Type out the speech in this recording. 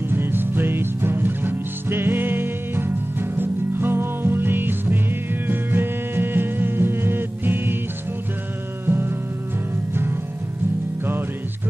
This place, won't you stay? Holy Spirit, peaceful dove, God is.